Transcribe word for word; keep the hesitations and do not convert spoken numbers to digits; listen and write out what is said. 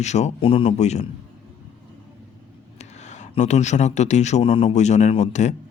তিনশো উননব্বই জন। নতুন শনাক্ত তিনশো উননব্বই জনের মধ্যে।